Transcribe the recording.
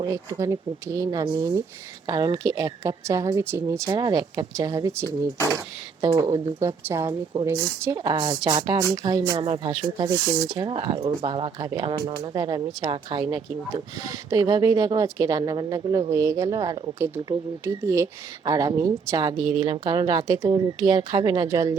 করে একটুখানি ফুটিয়েই নামিয়ে নিই, কারণ কি এক কাপ চা হবে চিনি ছাড়া আর এক কাপ চা হবে চিনি দিয়ে। তো ও 2 কাপ চা আমি করে নিচ্ছি। আর চাটা আমি খাই না, আমার ভাসুর খাবে চিনি ছাড়া, আর ওর বাবা খাবে। আমার ননদ আর আমি চা খাই না কিন্তু। তো এভাবেই দেখো আজকে রান্নাবান্নাগুলো হয়ে গেল। আর ওকে দুটো রুটি দিয়ে আর আমি চা দিয়ে দিলাম, কারণ রাতে তো রুটি আর খাবে না, জল।